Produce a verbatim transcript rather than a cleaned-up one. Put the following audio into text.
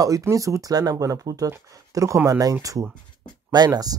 It means ukuthi lana I'm gonna put what? three comma nine two minus.